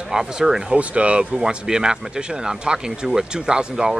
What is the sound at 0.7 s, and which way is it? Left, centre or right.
A man's voice, right.